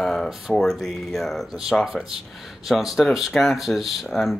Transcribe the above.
for the soffits. So instead of sconces, I'm